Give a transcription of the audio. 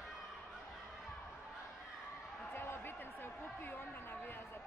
I cijela obitelj se okupi i onda navija za